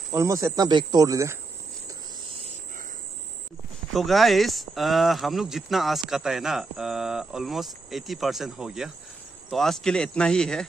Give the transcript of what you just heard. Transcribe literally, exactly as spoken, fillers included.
Almost इतना bag तोड़ लिया। तो गाइस हम लोग जितना आज काटा है ना, ऑलमोस्ट अस्सी परसेंट हो गया। तो आज के लिए इतना ही है।